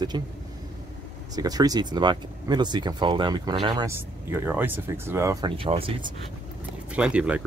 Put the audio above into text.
Stitching. So you got three seats in the back, middle seat can fold down, becoming an armrest. You got your Isofix as well for any child seats. You have plenty of leg